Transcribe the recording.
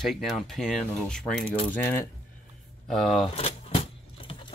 Takedown pin, a little spring that goes in it.